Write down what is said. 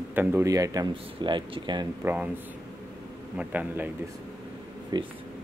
Tandoori items like chicken, prawns, mutton, like this, fish.